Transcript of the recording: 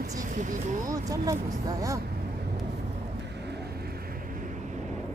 길이로 잘라줬어요.